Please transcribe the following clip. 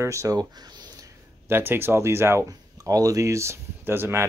So that takes all these out. All of these, doesn't matter.